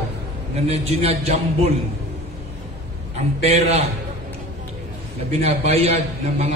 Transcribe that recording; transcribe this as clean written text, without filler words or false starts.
Na ginajambol ang pera na binabayad ng mga